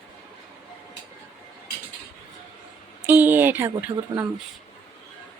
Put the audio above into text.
এই ঠাকুর ঠাকুর প্রণাম।